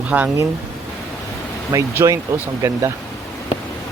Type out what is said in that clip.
Hangin. May joint oh, ang ganda.